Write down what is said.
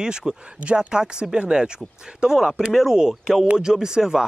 Risco de ataque cibernético. Então vamos lá, primeiro O, que é o O de observar.